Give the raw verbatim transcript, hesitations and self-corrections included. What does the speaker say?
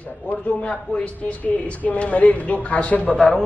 और जो मैं आपको इस चीज़ की इसकी मैं मेरी जो खासियत बता रहा हूँ।